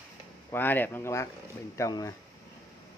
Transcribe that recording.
Quá đẹp luôn các bác. Bên trong này.